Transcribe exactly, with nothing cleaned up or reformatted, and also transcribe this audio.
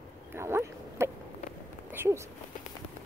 That one. Wait, the shoes.